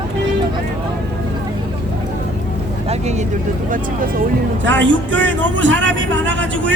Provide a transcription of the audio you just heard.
빨갱이들도 누가 찍어서 올리는. 자, 육교에 너무 사람이 많아가지고요.